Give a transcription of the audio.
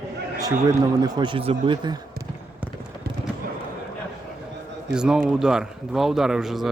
Очевидно, вони хочуть забити. І знову удар. Два удари вже за.